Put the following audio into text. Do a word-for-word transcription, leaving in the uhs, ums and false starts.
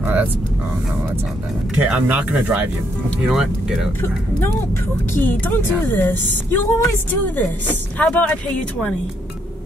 Oh, that's, oh no, that's not bad. Okay, I'm not gonna drive you. You know what? Get out. No, Pookie, don't do this. You always do this. How about I pay you twenty?